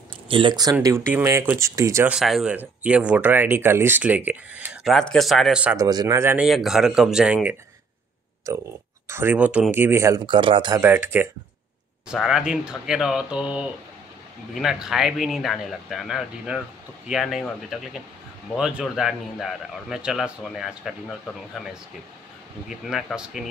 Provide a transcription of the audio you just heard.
Election duty में कुछ teachers आए हुए थे, ये वोटर आईडी का लिस्ट लेके रात के 7:30 बजे, ना जाने ये घर कब जाएंगे, तो थोड़ी बहुत उनकी भी हेल्प कर रहा था बैठ के। सारा दिन थके रहो तो बिना खाए भी नींद आने लगता है ना। डिनर तो किया नहीं हूँ अभी तक, लेकिन बहुत ज़ोरदार नींद आ रहा है और मैं चला सोने। आज का डिनर करूँगा मैं स्किप, क्योंकि इतना कस के नींद।